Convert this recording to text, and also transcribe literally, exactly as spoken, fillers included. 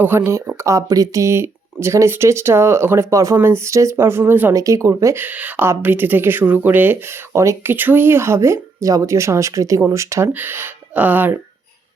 ওখানে আবৃত্তি, যেখানে স্টেজটা, ওখানে performance, stage performance অনেকেই করবে। আবৃত্তি থেকে শুরু করে অনেক কিছুই হবে, যাবতীয় সাংস্কৃতিক অনুষ্ঠান। আর।